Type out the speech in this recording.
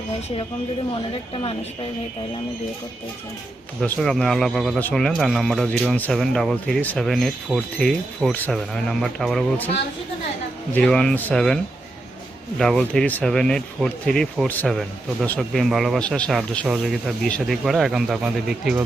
ভাই, সেরকম যদি মনের একটা মানুষ পাই ভাই, তাহলে আমি বিয়ে করতে চাই। দর্শক, আপনার আল্লাহ কথা শুনলেন। তার নাম্বারটা 01733784347। আমি নাম্বারটা আবারও বলছি, 01733784347। তো দর্শক, প্রেম, ভালোবাসা, সাহায্য, সহযোগিতা, বিয়ে শাদী করা একান্ত আপনাদের ব্যক্তিগত।